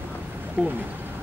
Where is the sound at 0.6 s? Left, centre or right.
Right.